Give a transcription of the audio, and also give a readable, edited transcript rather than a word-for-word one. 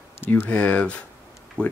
You have